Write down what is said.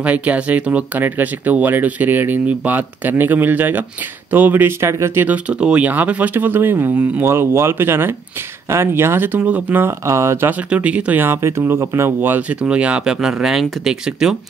भाई कैसे तुम लोग कनेक्ट कर सकते हो वॉलेट, उसके रिगार्डिंग भी बात करने को मिल जाएगा। तो वीडियो स्टार्ट करती है दोस्तों। तो यहाँ पे first of all तुम्हें वॉल पे जाना है एंड यहाँ से तुम लोग अपना जा सकते हो, ठीक है। तो यहाँ पे तुम लोग अपना वॉल से तुम लोग यहाँ पे अपना रैंक देख सकते हो।